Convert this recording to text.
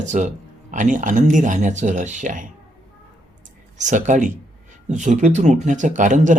आणि आनंदी राहण्याचं रहस्य आहे. सकाळी झोपेतून उठण्याचं कारण जर